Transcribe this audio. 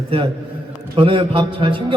저는 밥 잘 챙겨.